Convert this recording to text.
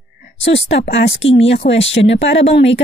So stop asking me a question na para bang may